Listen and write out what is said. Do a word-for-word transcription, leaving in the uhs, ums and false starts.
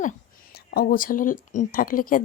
না, অগোছালো থাকলে কি আর।